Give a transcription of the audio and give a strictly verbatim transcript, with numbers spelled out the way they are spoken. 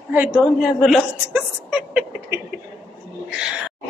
I don't have a lot to say.